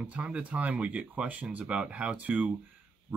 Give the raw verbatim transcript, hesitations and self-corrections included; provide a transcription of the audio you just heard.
From time to time, we get questions about how to